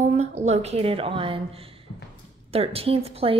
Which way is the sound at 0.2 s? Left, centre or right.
Right.